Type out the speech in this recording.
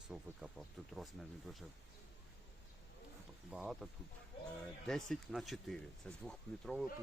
Викопав. Тут розмір не дуже багато, тут 10 на 4. Це двохметровий.